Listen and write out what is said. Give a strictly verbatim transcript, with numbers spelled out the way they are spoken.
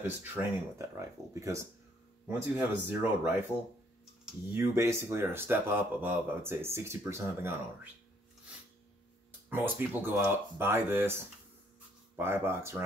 Is training with that rifle, because once you have a zeroed rifle, you basically are a step up above, I would say, sixty percent of the gun owners. Most people go out, buy this, buy a box round.